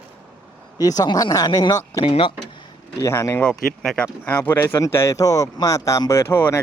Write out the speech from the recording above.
ปี2051เนาะหนึ่งเนาะ ปี51เว่าผิดนะครับผู้ใดสนใจโทรมาตามเบอร์โทรนะ